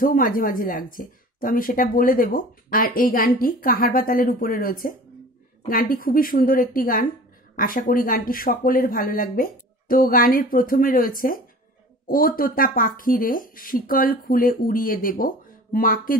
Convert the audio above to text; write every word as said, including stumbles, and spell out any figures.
মাঝে মাঝে লাগছে, তো আমি সেটা বলে দেব। আর এই গানটি কাহারবা তালের উপরে রয়েছে। গানটি খুবই সুন্দর একটি গান, আশা করি গানটি সকলের ভালো লাগবে। তো গানের প্রথমে রয়েছে, ও তোতা পাখি রে শিকল খুলে উড়িয়ে দেব, মাকে।